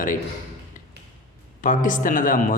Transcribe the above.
ಪಾಕಿಸ್ತಾನದ.